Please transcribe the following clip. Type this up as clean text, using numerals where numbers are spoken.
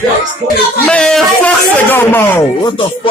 Man, fuck Sicko Mode. What the fuck?